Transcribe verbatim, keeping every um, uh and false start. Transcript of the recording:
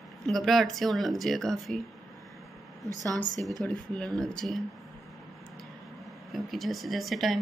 घबराहट सी होने लग जाए काफ़ी, और सांस सी भी थोड़ी फूलने लग जाए, क्योंकि जैसे जैसे टाइम।